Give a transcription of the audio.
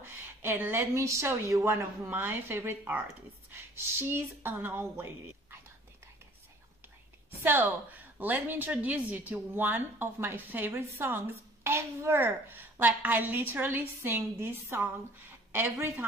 And let me show you one of my favorite artists. She's an old lady. I don't think I can say old lady. So let me introduce you to one of my favorite songs ever. Like, I literally sing this song every time.